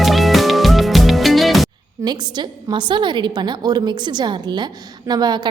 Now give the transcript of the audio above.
next masala ready பண்ண ஒரு mixie ஜாரில் நம்ம கட்